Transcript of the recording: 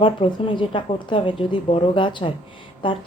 আবার প্রথমে যেটা করতে হবে, যদি বড় গাছ হয় তার